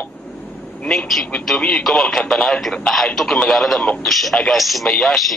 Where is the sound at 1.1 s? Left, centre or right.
Centre.